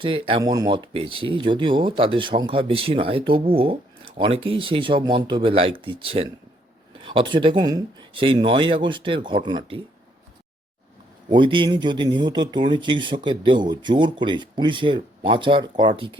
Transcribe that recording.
এমন মত পেয়েছি, যদিও তাদের সংখ্যা বেশি নয়, তবুও অনেকেই সেই সব মন্তব্যে লাইক দিচ্ছেন। অথচ দেখুন সেই 9 আগস্টের ঘটনাটি, ওই দিন যদি নিহত তরুণী চিকিৎসকের দেহ জোর করে পুলিশের পাচার করাটিকে।